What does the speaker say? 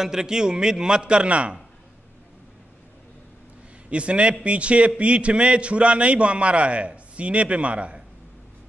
की उम्मीद मत करना। इसने पीछे पीठ में छुरा नहीं मारा है, सीने पे मारा है।